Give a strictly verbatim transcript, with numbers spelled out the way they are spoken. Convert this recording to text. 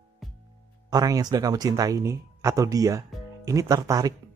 Orang yang sedang kamu cintai ini atau dia ini tertarik.